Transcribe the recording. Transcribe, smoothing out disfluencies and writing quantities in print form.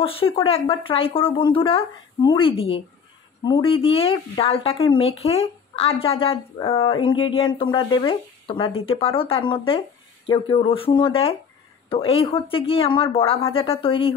অবশ্যই করে একবার ট্রাই করো বন্ধুরা, মুড়ি দিয়ে ডালটাকে মেখে আর যা যা ইনগ্রেডিয়েন্ট তোমরা দেবে তোমরা দিতে পারো, তার মধ্যে কেউ কেউ রসুনও দেয়। তো এই হচ্ছে গিয়ে আমার বড়া ভাজাটা তৈরি।